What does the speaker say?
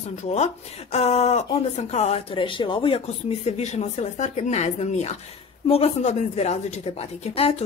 Sam čula. Onda sam kao, eto, rešila ovo, iako su mi se više nosile starke, ne znam ni ja. Mogla sam da dobijem dve različite patike. Eto,